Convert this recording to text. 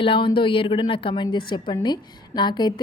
ఎలా ఉందో ఇయర్ కూడా నాకు కమెంట్ చేసి చెప్పండి. నాకైతే.